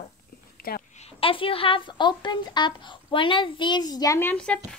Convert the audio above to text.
If you have opened up one of these Yum Yum.